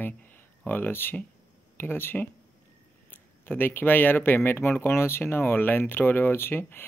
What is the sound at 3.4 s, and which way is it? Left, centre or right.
Speech, left.